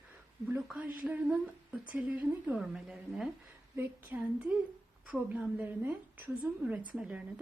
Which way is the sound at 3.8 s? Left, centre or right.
Right.